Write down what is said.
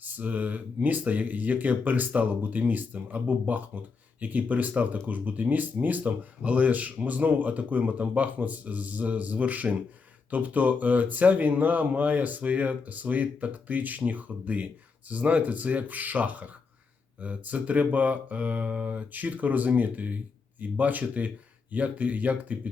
Міста, яке перестало бути містом, або Бахмут, який перестав також бути містом, але ж ми знову атакуємо там Бахмут з вершин. Тобто ця війна має свої тактичні ходи. Це, знаєте, це як в шахах. Це треба чітко розуміти і бачити, як ти.